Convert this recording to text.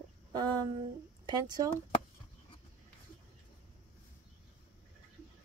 pencil.